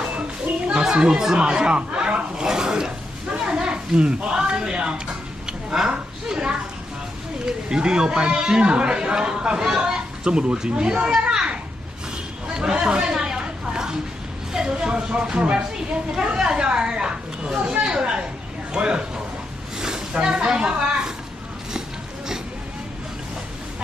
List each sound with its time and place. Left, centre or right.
0.7 s chatter: right
3.3 s a sound: right
7.4 s speech: centre
12.5 s chatter: centre
14.5 s speech: centre